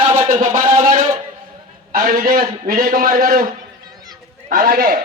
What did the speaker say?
సుబ్బారావు గారు, విజయ్ కుమార్ గారు, అలాగే.